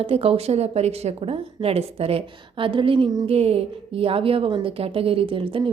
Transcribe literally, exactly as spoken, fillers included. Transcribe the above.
ಮತ್ತು ಕೌಶಲ್ಯ ಪರೀಕ್ಷೆ ಕೂಡ ನಡೆಸ್ತಾರೆ. ಅದರಲ್ಲಿ ನಿಮಗೆ ಯಾವ್ಯಾವ ಒಂದು ಕ್ಯಾಟಗರಿ ಇದೆ ಅಂತ ನೀವು.